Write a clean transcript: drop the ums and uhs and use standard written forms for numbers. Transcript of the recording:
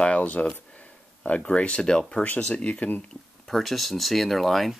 Styles of gray Sadelle's purses that you can purchase and see in their line.